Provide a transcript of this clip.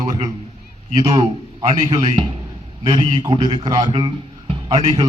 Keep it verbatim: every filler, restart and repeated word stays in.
அவர்கள் இதோ அணிகளை நெருங்கிக் கொண்டிருக்கிறார்கள். அணிகள்.